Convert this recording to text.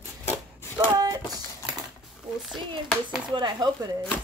But we'll see if this is what I hope it is.